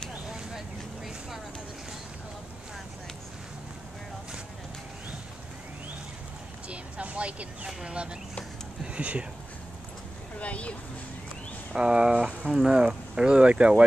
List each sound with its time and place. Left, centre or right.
6.7 s a sound: right
7.6 s speech: centre
10.4 s speech: left
11.7 s speech: centre